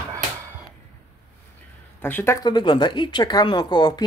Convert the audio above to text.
Także tak to wygląda. I czekamy około